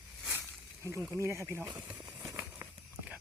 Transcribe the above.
ลุงก็มีนะคะพี่น้อง